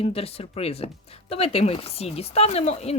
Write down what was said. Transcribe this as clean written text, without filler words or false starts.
Кіндер-сюрпризи. Давайте ми їх всі дістанемо і